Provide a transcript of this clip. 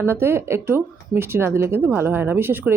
রান্নাতে একটু মিষ্টি না দিলে কিন্তু ভালো হয় না, বিশেষ করে।